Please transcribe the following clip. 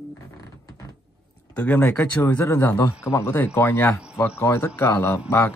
Tựa game này cách chơi rất đơn giản thôi, các bạn có thể coi nhà và coi tất cả là ba.